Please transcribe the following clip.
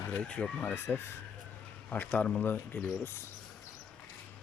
Hiç yok maalesef. Aktarmalı geliyoruz.